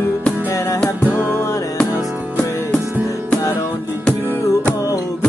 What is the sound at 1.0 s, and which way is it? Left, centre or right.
Music, left.